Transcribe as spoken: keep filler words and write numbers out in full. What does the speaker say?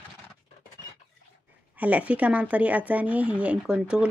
هلأ في كمان طريقة تانية، هي انكم تغلوا.